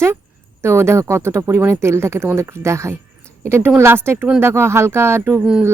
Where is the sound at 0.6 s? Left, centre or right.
Right.